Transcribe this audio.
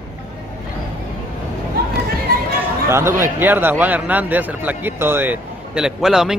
Trabajando con izquierda Juan Hernández, el flaquito de la escuela Domingo.